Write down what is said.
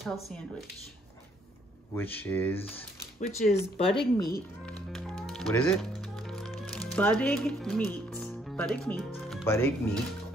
Sandwich. Which is? Which is Budig meat. What is it? Budig meat. Budig meat. Budig meat.